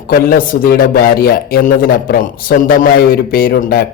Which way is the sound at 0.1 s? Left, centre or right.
Left.